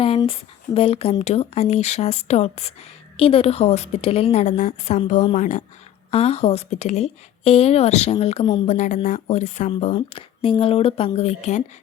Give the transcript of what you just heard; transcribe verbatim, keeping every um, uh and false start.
Friends, welcome to Aneesha's Talks. ഇതൊരു ഹോസ്പിറ്റലിൽ നടന്ന സംഭവമാണ്. ആ ഹോസ്പിറ്റലിൽ ഏഴ് വർഷങ്ങൾക്ക് മുമ്പ് നടന്ന ഒരു സംഭവം നിങ്ങളോട് പങ്കുവയ്ക്കാൻ.